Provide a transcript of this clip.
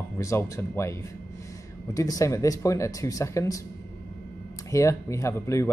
Resultant wave. We'll do the same at this point at 2 seconds. Here we have a blue